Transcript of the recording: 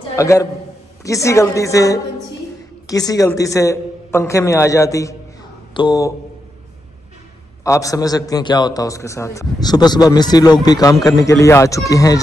अगर किसी गलती से पंखे में आ जाती तो आप समझ सकती हैं क्या होता उसके साथ। सुबह सुबह मिस्त्री लोग भी काम करने के लिए आ चुके हैं।